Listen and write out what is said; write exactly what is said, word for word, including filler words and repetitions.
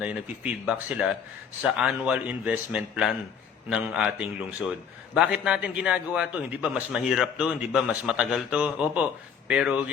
Ay nagfi-feedback sila sa annual investment plan ng ating lungsod. Bakit natin ginagawa to? Hindi ba mas mahirap to? Hindi ba mas matagal to? Opo. Pero